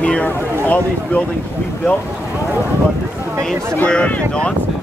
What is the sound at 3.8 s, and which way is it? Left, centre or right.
Speech, left.